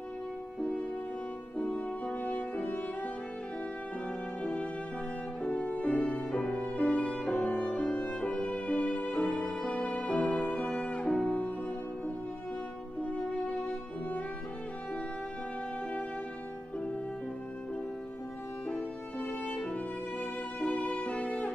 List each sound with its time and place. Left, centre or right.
1.6 s french horn: left
2.6 s music: left
4.4 s music: left
9.6 s violin: left
13.0 s music: left
18.7 s music: left